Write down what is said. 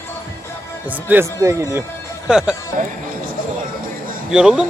Zıplaya zıplaya geliyor. Yoruldun.